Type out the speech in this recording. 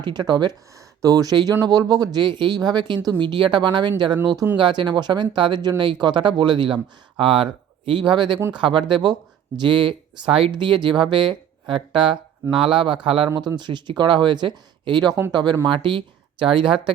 মাটিটা টবের। তো সেই জন্য বলবো যে এইভাবে কিন্তু মিডিয়াটা বানাবেন, যারা নতুন গাছ এনে বসাবেন তাদের জন্য এই কথাটা বলে দিলাম। আর এইভাবে দেখুন খাবার দেব, যে সাইড দিয়ে যেভাবে একটা নালা বা খালার মতন সৃষ্টি করা হয়েছে, এই রকম টবের মাটি চারিধার থেকে।